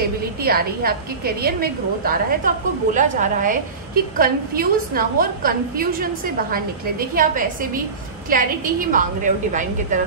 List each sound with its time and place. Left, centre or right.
0.4 s a woman's voice: right